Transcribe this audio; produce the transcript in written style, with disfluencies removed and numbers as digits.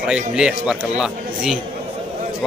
طريف مليح تبارك الله زين.